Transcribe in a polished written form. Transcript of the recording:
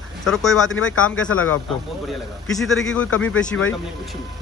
चलो कोई बात नहीं भाई, काम कैसा लगा आपको? बहुत बढ़िया लगा। किसी तरह की कोई कमी पेशी भाई? कमी कुछ नहीं।